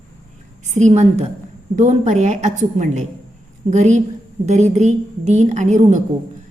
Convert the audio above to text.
श्रीमंत. दोन पर्याय अचूक म्हणले. गरीब, दरिद्री, दीन आणि ऋणको.